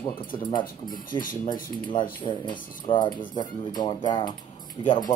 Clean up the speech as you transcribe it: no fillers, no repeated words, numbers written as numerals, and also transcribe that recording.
Welcome to the Magical Magician. Make sure you like, share, and subscribe. It's definitely going down. We got a